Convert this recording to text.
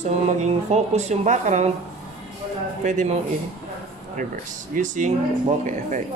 Gusto mo maging focus yung background, pwede mong i-reverse using bokeh effect.